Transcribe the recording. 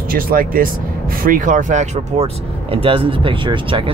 Just like this, free Carfax reports and dozens of pictures. Check us.